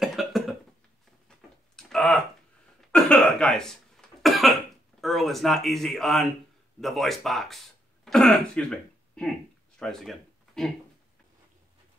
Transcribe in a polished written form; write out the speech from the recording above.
Guys, Earl is not easy on the voice box. Excuse me. Let's try this again.